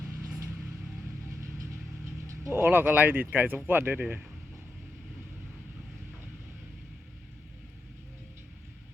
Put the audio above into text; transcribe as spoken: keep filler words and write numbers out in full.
โอ้เราก็ไล่ดีดไก่สมควรเด้อดิ